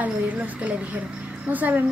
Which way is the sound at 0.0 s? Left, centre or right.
Right.